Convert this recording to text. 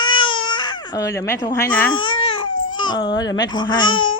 เออเดี๋ยวแม่โทรให้นะ เออเดี๋ยวแม่โทรให้